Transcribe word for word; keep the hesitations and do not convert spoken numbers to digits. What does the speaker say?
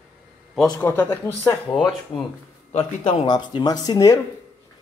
Posso cortar até com um serrote. Com... Então aqui está um lápis de marceneiro.